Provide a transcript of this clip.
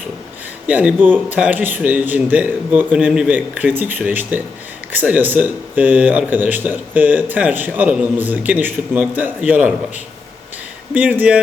Yani bu tercih sürecinde, bu önemli ve kritik süreçte kısacası arkadaşlar tercih aralığımızı geniş tutmakta yarar var. Bir diğer